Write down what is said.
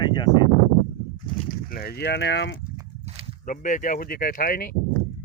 ગયા છે, એટલે હજી આને આમ દબે ત્યાં સુધી કાંઈ થાય નહીં.